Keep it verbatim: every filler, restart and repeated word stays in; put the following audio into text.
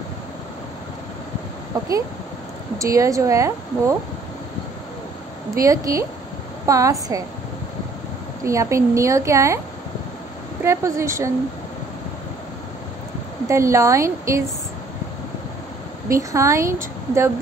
Okay, deer जो है वो बेयर के पास है, तो यहाँ पे नियर क्या है? Preposition. The lion is behind the.